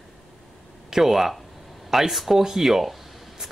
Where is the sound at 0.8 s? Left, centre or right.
Centre.